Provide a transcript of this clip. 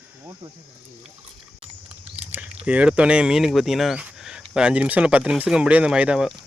இப்போ எடுத்தோடனே மீனுக்கு பார்த்தீங்கன்னா ஒரு 5 நிமிஷம் இல்லை 10 நிமிஷத்துக்கு முன்னாடியே அந்த மைதாவை.